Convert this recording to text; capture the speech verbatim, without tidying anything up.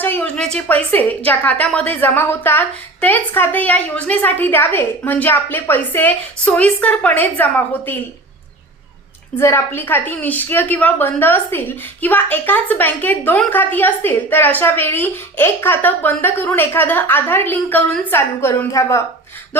योजनेचे पैसे ज्या खात्यामध्ये जमा होतात तेच खाते या योजनेसाठी द्यावे, म्हणजे आपले पैसे सोयीस्करपणे जमा होतील. जर आपली खाती निष्क्रिय किंवा बंद असतील किंवा एकाच बँकेत दोन खाती असतील, तर अशा वेळी एक खातं बंद करून एखादं आधार लिंक करून चालू करून घ्यावं.